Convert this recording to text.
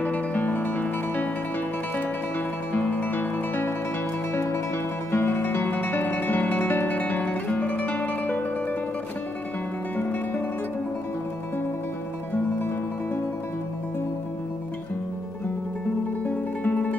(no speech)